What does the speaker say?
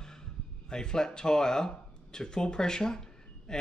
A flat tyre to full pressure.